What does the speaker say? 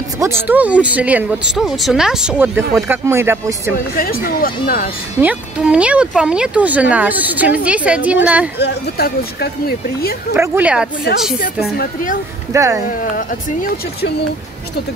Вот что лучше, Лен, вот что лучше? Наш отдых, вот как мы, допустим. Ой, ну, конечно, наш. Мне вот по мне тоже наш, вот чем здесь один на... Вот так вот же, как мы, приехал, прогуляться чисто. Посмотрел, да. Оценил, что к чему, что ты.